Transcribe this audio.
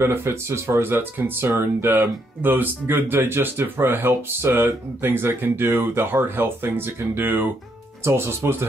Benefits as far as that's concerned. Those good digestive helps, things that it can do, the heart health things it can do. It's also supposed to